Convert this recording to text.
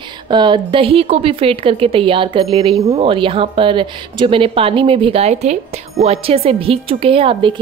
दही को भी फेंट करके तैयार कर ले रही हूँ। और यहाँ पर जो मैंने पानी में भिगाए थे वो अच्छे से भीग चुके हैं। आप देखिए।